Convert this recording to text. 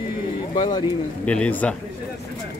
Bailarina. Beleza.